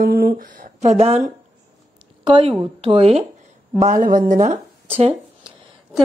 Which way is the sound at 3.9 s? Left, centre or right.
Right.